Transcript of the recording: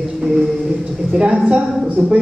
Esperanza, por supuesto.